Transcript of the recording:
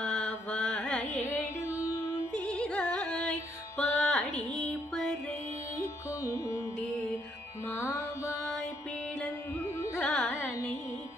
எழுந்திராய் பாடி பறை கொண்டு மாவாய் பிளந்தானை.